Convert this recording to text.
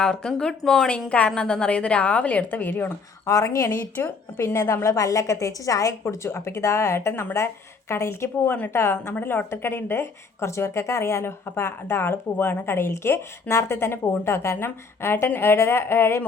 എല്ലാവർക്കും good morning. കാരണം എന്താണെന്നറിയോ, ഇത് രാവിലെ എടുത്ത വീഡിയോ ആണ്. ഉറങ്ങി എണീറ്റു, പിന്നെ നമ്മൾ പല്ലൊക്കെ തേച്ച് ചായ കുടിച്ചു. അപ്പോഴേക്ക് ഇതാ ഏട്ടൻ നമ്മുടെ കടയിലേക്ക് പോവാണ് കേട്ടോ. നമ്മുടെ ലോട്ടറി കടയുണ്ട്, കുറച്ച് പേർക്കൊക്കെ അറിയാലോ. അപ്പോൾ അതാൾ പോവാണ് കടയിലേക്ക്. നേരത്തെ തന്നെ പോകും കേട്ടോ. കാരണം ഏട്ടൻ 7:30 7.